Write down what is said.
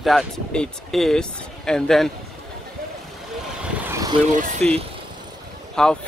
that it is, and then we will see how